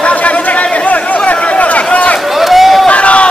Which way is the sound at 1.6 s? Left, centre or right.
Left.